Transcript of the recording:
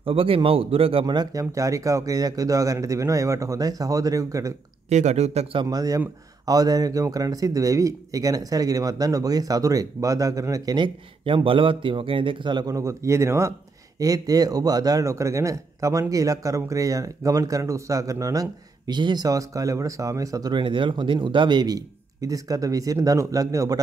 ඔබගේ මව් දුර ගමනක් යම් චාරිකාවක් දෙයක් යොදවා ගන්නට තිබෙනවා. ඒවට හොඳයි. සහෝදරයෙකුගේ කටයුත්තක් සම්බන්ධ යම් අවධානයක් යොමු කරන්නට සිද්ධ වේවි. ඒ ගැන සැලකිලිමත් වන්න. ඔබගේ සතුරෙක් බාධා කරන කෙනෙක් යම් බලවත් වීමක් වෙන දෙයක සලකුණකුත් යෙදෙනවා. එහෙත් ඒ ඔබ අදාළ නොකරගෙන තමන්ගේ ඉලක්ක අරමුණු කරේ ගමන් කරන්නට උත්සාහ කරනවා නම් විශේෂ සවස් කාලයේ ඔබට සාමය සතුටු වෙන දේවල් හොඳින් උදා වේවි. විදේශගත වී සිටින ධනු ලග්නය ඔබට.